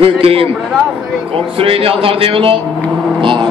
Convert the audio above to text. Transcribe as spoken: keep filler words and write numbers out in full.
Funker inn. Kongsrud inn i alternativet nå.